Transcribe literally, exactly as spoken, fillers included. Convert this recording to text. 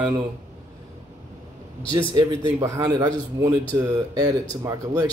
Just everything behind it. I just wanted to add it to my collection.